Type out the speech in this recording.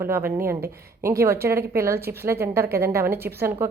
అవన్నీ అండి. ఇంక ఇవి వచ్చేటప్పటికి పిల్లలు చిప్స్లే తింటారు కదండి, అవన్నీ చిప్స్ అనుకో.